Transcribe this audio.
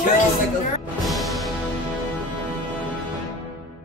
Kill.